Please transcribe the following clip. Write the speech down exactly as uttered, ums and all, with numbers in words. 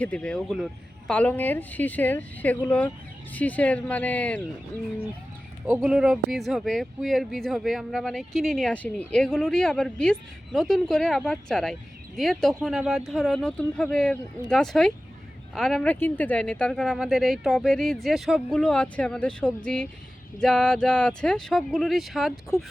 দেবে ওগুলোর পালংয়ের শীষের, সেগুলো শীষের মানে ওগুলোরও বীজ হবে, পুঁইয়ের বীজ হবে। আমরা মানে কিনে নিয়ে আসিনি, এগুলোরই আবার বীজ নতুন করে আবার চারাই দিয়ে তখন আবার ধরো নতুনভাবে গাছ হয়। আর আমরা কিনতে যাইনি, তার কারণ আমাদের এই টবেরই যে সবগুলো আছে, আমাদের সবজি যা যা আছে সবগুলোরই স্বাদ খুব।